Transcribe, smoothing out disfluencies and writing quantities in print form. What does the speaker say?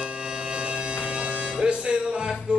They say life goes.